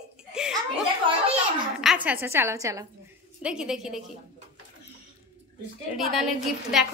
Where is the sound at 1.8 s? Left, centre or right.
Centre.